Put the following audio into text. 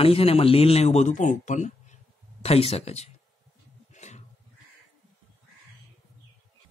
છે ને એમાં લીલ ને એવું બધું પણ ઉત્પન્ન થઈ શકે છે.